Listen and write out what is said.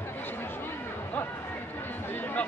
Gilets jaunes, ça veut tout rien dire.